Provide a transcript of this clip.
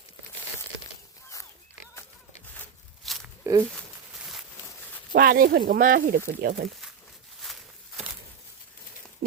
ว่านี่เพิ่นก็มาพี่เดี๋ยวผู้เดียวเพิ่น.